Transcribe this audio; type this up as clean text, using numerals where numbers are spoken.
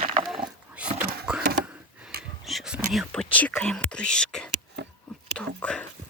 Ось так. Зараз ми його почекаємо трішки. Отак.